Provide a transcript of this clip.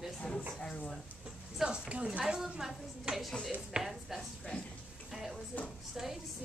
Everyone. So, the title of my presentation is Man's Best Friend. And it was a study to see